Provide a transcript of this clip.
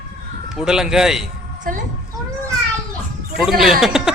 புடலங்காய். சொல்லு. புடுங்கலையா?